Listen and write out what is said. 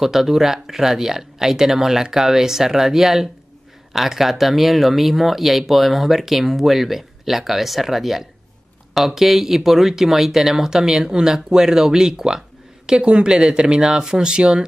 Escotadura radial. Ahí tenemos la cabeza radial. Acá también lo mismo y ahí podemos ver que envuelve la cabeza radial. Ok, y por último ahí tenemos también una cuerda oblicua que cumple determinada función.